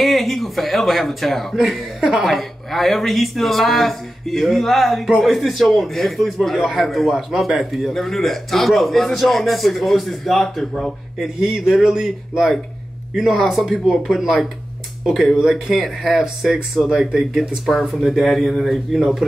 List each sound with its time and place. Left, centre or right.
0.0 s speech: centre
11.3 s speech: centre
15.5 s speech: centre
16.0 s speech: centre